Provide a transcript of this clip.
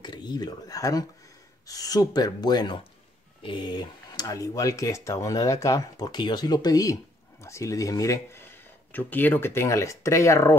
Increíble, lo dejaron súper bueno. Al igual que esta onda de acá, porque yo así lo pedí. Así le dije, mire, yo quiero que tenga la estrella roja.